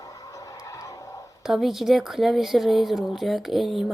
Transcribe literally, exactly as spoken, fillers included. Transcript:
Tabii ki de klavyesi Razer olacak. En iyi.